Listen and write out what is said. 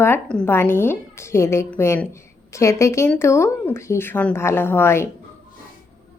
বানিয়ে খেয়ে দেখবেন, খেতে কিন্তু ভীষণ ভালো হয়।